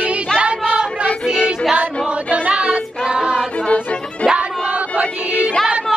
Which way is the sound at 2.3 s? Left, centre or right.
Right.